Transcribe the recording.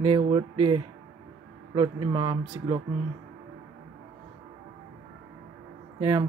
Ne, die läuten immer abends die Glocken. Ja, am